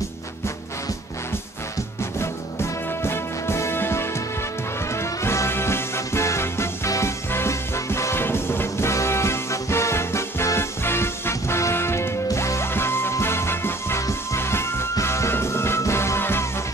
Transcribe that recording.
(no speech)